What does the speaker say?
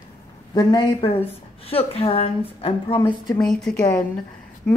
The neighbours shook hands and promised to meet again.